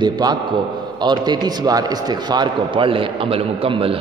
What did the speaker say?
पाक को और 33 बार इस्तिग़फ़ार को पढ़ लें, अमल मुकम्मल।